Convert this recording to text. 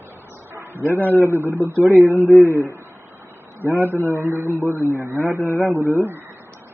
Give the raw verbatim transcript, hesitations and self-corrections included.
ஜெகநாதர் அப்படி குருபக்தியோடு இருந்து ஜனார்த்தனர் வந்திருக்கும் போது ஜனார்த்தனர் தான் குரு.